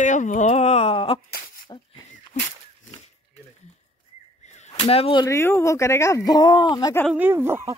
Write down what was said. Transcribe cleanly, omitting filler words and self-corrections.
वो मैं बोल रही हूँ, वो करेगा वो, मैं करूंगी वो।